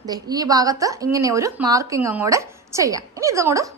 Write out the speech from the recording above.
ഈ ഭാഗത്ത് ഇങ്ങനെ ഒരു മാർക്കിംഗ് അങ്ങോട്ട് ചെയ്യാം. ഇനി ഇതങ്ങോട്ട്